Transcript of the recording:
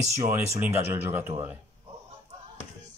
Sull'ingaggio del giocatore.